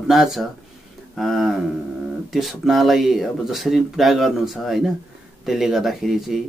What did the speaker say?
सपना छ, त्यो सपनालाई अब जसरी पुरा गर्नु छ हैन, त्यसले गर्दाखेरि चाहिँ।